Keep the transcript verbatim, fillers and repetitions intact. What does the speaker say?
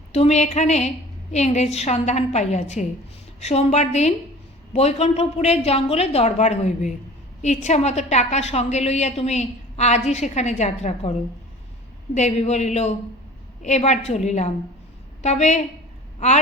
তুমি এখানে ইংরেজ সন্ধান পাইয়াছে। সোমবার দিন বৈকুণ্ঠপুরের জঙ্গলে দরবার হইবে। ইচ্ছা মতো টাকা সঙ্গে লইয়া তুমি আজই সেখানে যাত্রা করো। দেবী বলিল, এবার চলিলাম, তবে আর।